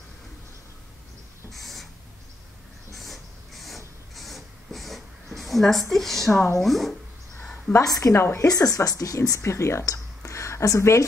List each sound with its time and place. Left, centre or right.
1.5 s owl: centre
2.9 s a sound: centre
6.3 s a woman's voice: left
6.6 s speech: centre
7.8 s a woman's voice: left
8.1 s a woman's voice: left
8.5 s speech: left
9.4 s speech: left